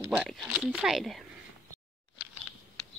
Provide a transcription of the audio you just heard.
What comes inside.